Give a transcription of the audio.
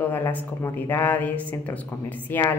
Todas las comodidades, centros comerciales.